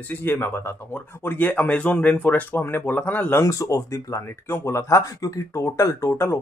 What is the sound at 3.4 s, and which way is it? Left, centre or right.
Speech, left.